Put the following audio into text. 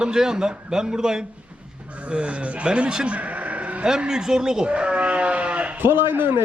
Ceyhan'da, ben buradayım. Benim için en büyük zorluk o. Kolaylığı ne?